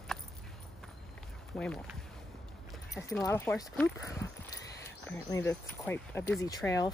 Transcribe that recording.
Way more. I've seen a lot of horse poop. Apparently that's quite a busy trail.